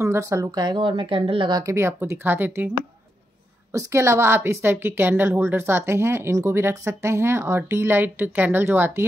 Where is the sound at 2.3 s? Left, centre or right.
Right.